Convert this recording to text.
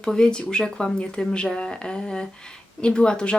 Odpowiedzi urzekła mnie tym, że nie była to żadna